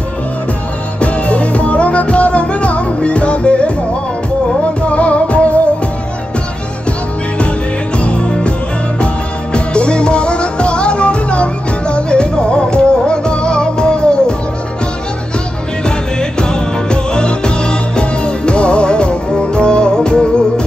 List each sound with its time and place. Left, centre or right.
1.0 s music: left
4.8 s music: left
8.0 s music: left
16.2 s music: left